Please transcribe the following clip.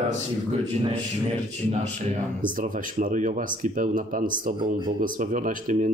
Teraz i w godzinę śmierci naszej. Amen. Zdrowaś Maryjo, łaski pełna, Pan z Tobą, błogosławionaś Ty między